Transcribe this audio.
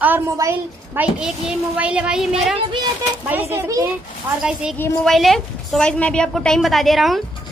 और मोबाइल भाई एक ये मोबाइल है भाई, ये मेरा भाई ये देख सकते हैं। और गाइस एक ये मोबाइल है। तो गाइस मैं भी आपको टाइम बता दे रहा हूँ।